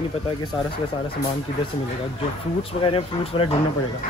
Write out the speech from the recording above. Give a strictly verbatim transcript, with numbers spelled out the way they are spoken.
नहीं पता कि सारा का सारा सामान किधर से मिलेगा। जो फ्रूट्स वगैरह हैं, फ्रूट्स वगैरह ढूंढना पड़ेगा।